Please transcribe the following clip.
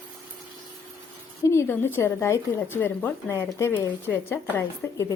ഇനി ഇതൊന്ന് ചെറുതായി തിളച്ച് വരുമ്പോൾ നേരത്തെ വേവിച്ച് വെച്ച റൈസ്.